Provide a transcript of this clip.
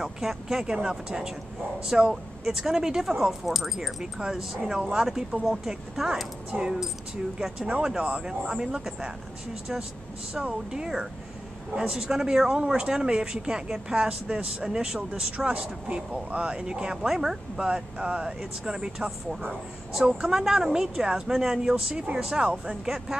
Can't get enough attention. So it's going to be difficult for her here because, you know, a lot of people won't take the time to get to know a dog. And I mean, look at that. She's just so dear. And she's going to be her own worst enemy if she can't get past this initial distrust of people. And you can't blame her, but it's going to be tough for her. So come on down and meet Jasmine, and you'll see for yourself and get past.